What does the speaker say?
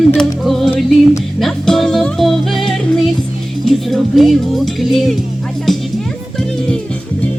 До колін, навколо повернись і зроби уклін. А ще скоріше.